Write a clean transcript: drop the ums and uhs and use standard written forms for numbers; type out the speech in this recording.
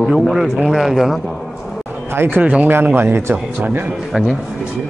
요거를 경매하려나? 바이크를 경매하는 거 아니겠죠? 아니요. 아니.